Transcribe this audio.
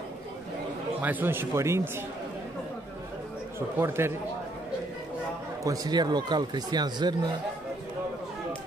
Mai sunt și părinți, suporteri, consilier local Cristian Zârnă.